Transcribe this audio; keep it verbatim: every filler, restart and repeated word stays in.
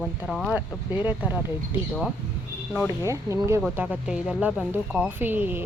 ಒಂಥರ ಬೇರೆ ಥರ ರೆಡ್ ಇದು. ನೋಡಿ, ನಿಮಗೆ ಗೊತ್ತಾಗುತ್ತೆ. ಇದೆಲ್ಲ ಬಂದು ಕಾಫಿ.